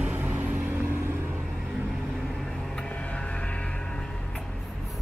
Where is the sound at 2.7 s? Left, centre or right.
Centre.